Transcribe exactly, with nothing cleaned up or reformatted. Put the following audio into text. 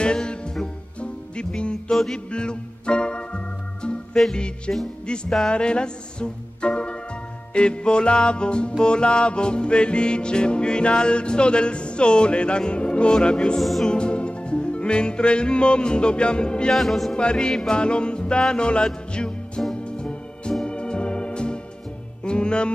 Nel blu, dipinto di blu, felice di stare lassù. E volavo, volavo felice più in alto del sole ed ancora più su, mentre il mondo pian piano spariva lontano laggiù. Una